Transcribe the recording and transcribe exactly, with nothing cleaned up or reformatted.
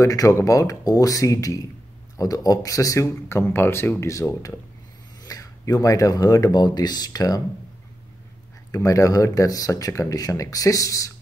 Going to talk about O C D, or the obsessive compulsive disorder. You might have heard about this term. You might have heard that such a condition exists.